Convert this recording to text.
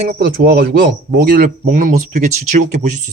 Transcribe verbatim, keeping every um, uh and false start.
생각보다 좋아가지고요. 먹이를 먹는 모습 되게 즐겁게 보실 수 있어요.